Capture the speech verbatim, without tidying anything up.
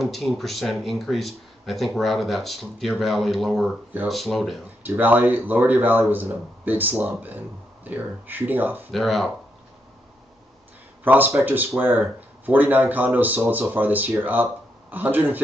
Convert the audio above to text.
Seventeen percent increase. I think we're out of that Deer Valley lower Yep. slowdown. Deer Valley, Lower Deer Valley was in a big slump, and they are shooting off. They're out. Prospector Square, forty-nine condos sold so far this year, up a hundred